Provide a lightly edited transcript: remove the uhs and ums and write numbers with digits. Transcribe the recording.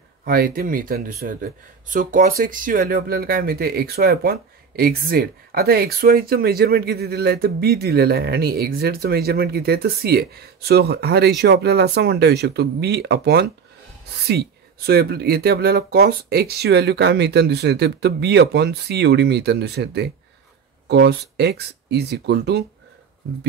हा येथे मिळताना दिसून येतोय. सो कॉस एक्सची व्हॅल्यू आपल्याला काय मिळते? XY upon XZ. आता एक्स वायचं मेजरमेंट किती दिलेलं आहे? तर बी दिलेलं आहे आणि एक्स झेडचं मेजरमेंट किती आहे? तर सी आहे. सो हा रेशिओ आपल्याला असा म्हणता येऊ शकतो, बी upon C. So येथे आपल्याला कॉस एक्सची व्हॅल्यू काय मिळताना दिसून येते? तर बी अपॉन सी एवढी मिळताना दिसून येते. Cos x is equal to B.